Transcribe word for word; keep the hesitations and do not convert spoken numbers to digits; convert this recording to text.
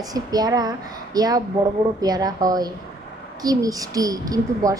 গাছে পেয়ারা ইয়া বড় বড় পেয়ারা হয়, কি মিষ্টি, কিন্তু বর্ষা।